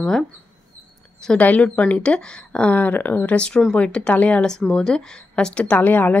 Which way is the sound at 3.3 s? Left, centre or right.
Left.